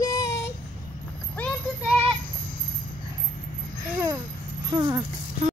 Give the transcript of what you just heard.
Yay! Plant is it.